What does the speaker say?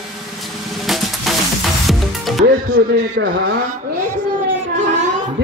यीशु ने कहा, यीशु ने कहा।